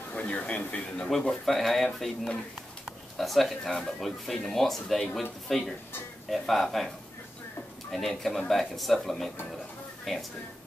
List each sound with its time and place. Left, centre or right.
0.1 s speech: left
1.3 s speech: centre
7.9 s speech: centre